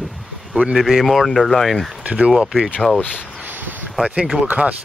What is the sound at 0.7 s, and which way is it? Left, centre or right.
Speech, centre.